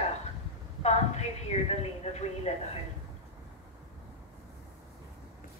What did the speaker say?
Fan taobh thiar den líne bhuí le do thoil.